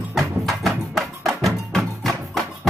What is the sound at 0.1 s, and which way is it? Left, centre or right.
Music, centre.